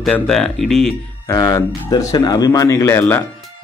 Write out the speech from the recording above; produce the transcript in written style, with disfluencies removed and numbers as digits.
ಅಂತ ಇಡೀ ದರ್ಶನ್ ಅಭಿಮಾನಿಗಳೇ ಅಲ್ಲ.